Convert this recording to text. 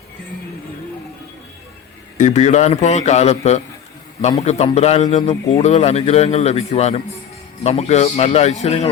ഈ പീഡാനുഭവ കാലത്ത് നമുക്ക് തമ്പുരാനിൽ നിന്നും കൂടുതൽ അനുഗ്രഹങ്ങൾ ലഭിക്കുവാനും നമുക്ക് നല്ല ഐശ്വര്യങ്ങൾ.